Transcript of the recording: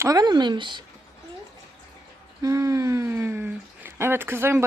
Oranın mıymış? Evet, kızların.